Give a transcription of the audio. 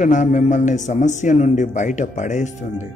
మిమ్మల్ని సమస్య నుండి బయట పడేస్తుంది.